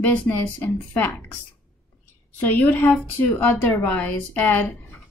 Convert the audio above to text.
Business, and fax. So you would have to otherwise add